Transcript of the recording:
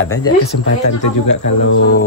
Ada aja kesempatan tu juga kalau.